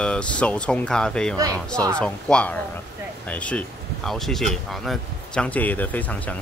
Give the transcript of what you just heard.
手冲咖啡嘛，手冲挂耳，对，哎是，好，谢谢，好，那讲解也的非常详。